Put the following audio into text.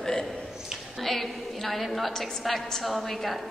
It. I didn't know what to expect till we got